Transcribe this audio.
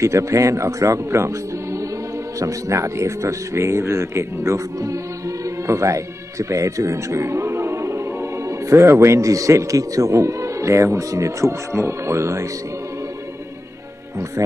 Peter Pan og Klokkeblomst, som snart efter svævede gennem luften på vej tilbage til Ønskeøen. Før Wendy selv gik til ro, lagde hun sine to små brødre i seng. Hun faldt.